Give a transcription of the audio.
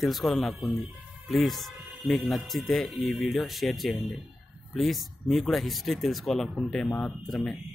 తెలుసుకోవాలని నాకు ఉంది. ప్లీజ్ మీకు నచ్చితే ఈ వీడియో షేర్ చేయండి. ప్లీజ్ మీకు కూడా హిస్టరీ తెలుసుకోవాలనుకుంటే మాత్రమే.